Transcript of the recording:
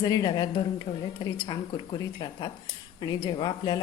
जरी डब्यात भरून ठेवले तरी छान कुरकुरीत राहतात आणि जेव्हा आपल्याला.